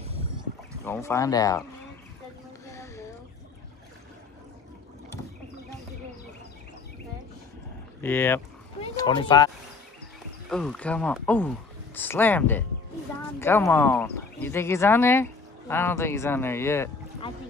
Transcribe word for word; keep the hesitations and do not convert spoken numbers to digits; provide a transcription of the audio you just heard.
Gonna find out. Yep. twenty-five. Oh, come on. Oh, slammed it. Come on. You think he's on there? I don't think he's on there yet. I think.